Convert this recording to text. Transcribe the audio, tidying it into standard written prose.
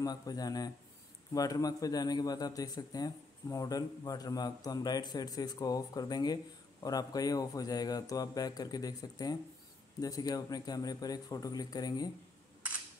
Mark पर जाना है। वाटर मार्क पर जाने के बाद आप देख सकते हैं मॉडल वाटरमार्क, तो हम राइट साइड से इसको ऑफ कर देंगे और आपका ये ऑफ हो जाएगा। तो आप बैक करके देख सकते हैं। जैसे कि आप अपने कैमरे पर एक फ़ोटो क्लिक करेंगे।